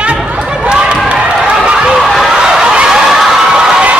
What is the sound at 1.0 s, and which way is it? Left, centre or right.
Run, right.